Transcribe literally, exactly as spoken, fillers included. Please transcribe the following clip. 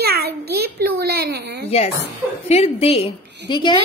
आगे प्लूरल है। यस। फिर दे, दे क्या है?